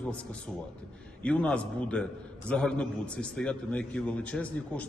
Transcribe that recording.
Скасувати. І у нас буде загальнобуд цей стояти, на які величезні кошти.